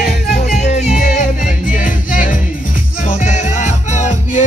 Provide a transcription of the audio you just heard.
Codziennie będzie lżej, z fotela podniesie.